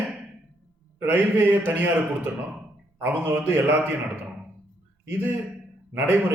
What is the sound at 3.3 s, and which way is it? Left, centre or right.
Speech, right.